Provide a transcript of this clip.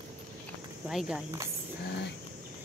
Bye guys.